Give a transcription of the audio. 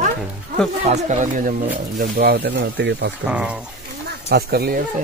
पास कर लिया, जब दुआ होते ना होते पास कर लिया। पास कर लिया।